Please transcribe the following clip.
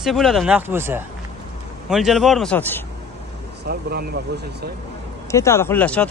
Bo'ladi naqd bo'lsa. Mo'ljal bormi sotish? Sal biron nima qo'shilsa. Ketadi xullas.